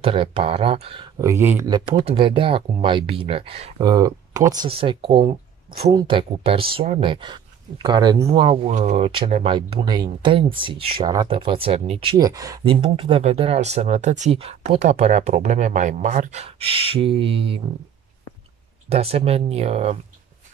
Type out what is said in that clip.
Repara, ei le pot vedea acum mai bine, pot să se confrunte cu persoane care nu au cele mai bune intenții și arată fățărnicie. Din punctul de vedere al sănătății pot apărea probleme mai mari și, de asemenea,